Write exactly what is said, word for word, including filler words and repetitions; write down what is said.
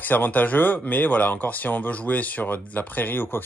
C'est avantageux, mais voilà, encore si on veut jouer sur de la prairie ou quoi que